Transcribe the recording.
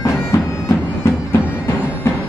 (no speech)